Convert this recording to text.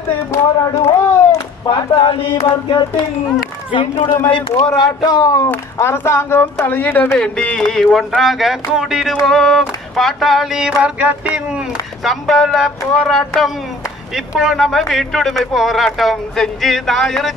போராடுவோம். பாட்டாளி வர்க்கத்தின் வீட்டுடைமை போராட்டம் அரசாங்கம் தலையிட வேண்டி ஒன்றாக கூடிடுவோம். பாட்டாளி வர்க்கத்தின் சம்பள போராட்டம் இப்போ நம்ம வீட்டுடைமை போராட்டம் செஞ்சு தான்.